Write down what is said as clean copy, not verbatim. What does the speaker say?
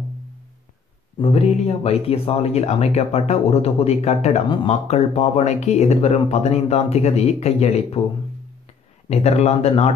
நுவரேலியா வைத்தியசாலையில் அமைக்கப்பட்ட ஒரு தொகுதி கட்டடம் மக்கள் பாவனைக்கு எதிர்வரும் 15ஆம் திகதி கையளிப்பு. நெதர்லாந்து.